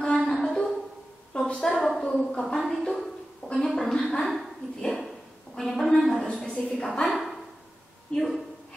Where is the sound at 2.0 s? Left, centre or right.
Centre.